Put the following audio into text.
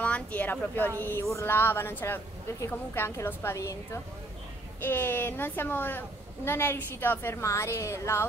Davanti era proprio lì, urlava, non c'era, perché comunque anche lo spavento. E non è riuscito a fermare l'auto.